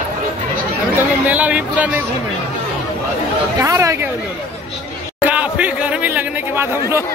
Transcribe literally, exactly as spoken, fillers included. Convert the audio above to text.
अभी तो हम लोग मेला भी पूरा नहीं घूमे हैं। कहाँ रह गया वो लोग? काफी गर्मी लगने के बाद हम लोग।